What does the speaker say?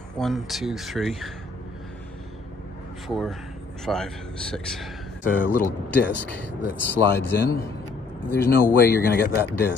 1, 2, 3, 4, 5, 6. It's a little disc that slides in. There's no way you're gonna get that disc.